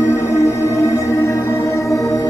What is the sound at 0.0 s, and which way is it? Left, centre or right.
Music, left.